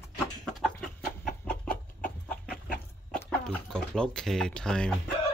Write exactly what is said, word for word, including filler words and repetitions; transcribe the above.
Tu có block time.